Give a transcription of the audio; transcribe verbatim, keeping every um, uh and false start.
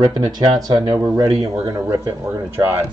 Rip in the chat so I know we're ready, and we're gonna rip it and we're gonna try it.